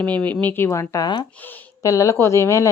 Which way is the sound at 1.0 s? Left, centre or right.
Left.